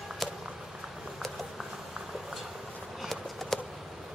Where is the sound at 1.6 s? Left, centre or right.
Centre.